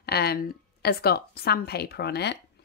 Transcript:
has got sandpaper on it.